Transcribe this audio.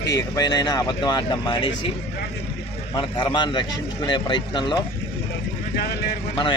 ఇకపైనైనా అబద్ధం ఆడడం మానేసి మన ధర్మాన్ని రక్షించుకునే ప్రయత్నంలో మనం.